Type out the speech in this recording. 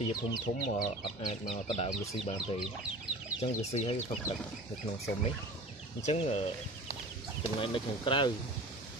ធំធំអត់អាចមកដដើមវាស៊ីបានទេអញ្ចឹងវាស៊ីហើយវាផឹកទឹកនៅក្នុងស៊ុមនេះអញ្ចឹងចំណែកនៅខាងក្រៅ។